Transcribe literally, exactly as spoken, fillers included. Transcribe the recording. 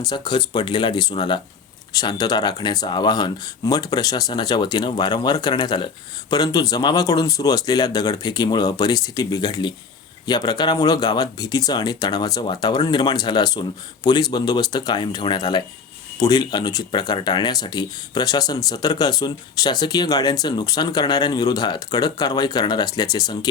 खच पडलेला दिसून आला. शांतता राखण्याचं आवाहन मठ प्रशासनाच्या वतीनं वारंवार करण्यात आलं, परंतु जमावाकडून सुरू असलेल्या दगडफेकीमुळे परिस्थिती बिघडली. या प्रकारामुळे गावात भीतीचं आणि तणावाचं वातावरण निर्माण झालं असून पोलीस बंदोबस्त कायम ठेवण्यात आलाय. पुढील अनुचित प्रकार टाळण्यासाठी प्रशासन सतर्क असून शासकीय गाड्यांचं नुकसान करणाऱ्यांविरोधात कडक कारवाई करणार असल्याचे संकेत.